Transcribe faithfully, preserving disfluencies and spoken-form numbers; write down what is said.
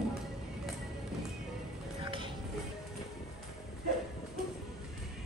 Okay.